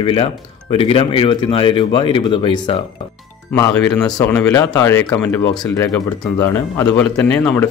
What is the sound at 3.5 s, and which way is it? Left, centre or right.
Speech, centre.